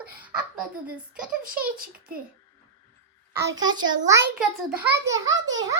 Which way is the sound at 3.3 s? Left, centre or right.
Centre.